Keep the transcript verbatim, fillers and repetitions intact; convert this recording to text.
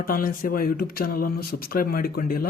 Online ಸೇವಾ YouTube ಚಾನಲನ್ನು subscribe ಮಾಡಿಕೊಂಡಿಲ್ಲ.